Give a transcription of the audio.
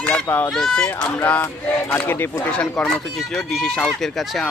জেলার পাওয়াদেশে আমরা আজকে ডেপুটেশন কর্মসূচি ছিল ডিসি সাউথের কাছে।